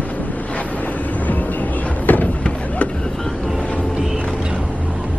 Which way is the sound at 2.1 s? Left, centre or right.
Left.